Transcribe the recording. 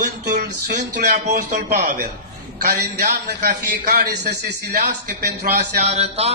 Cuvântul Sfântului Apostol Pavel, care îndeamnă ca fiecare să se silească pentru a se arăta.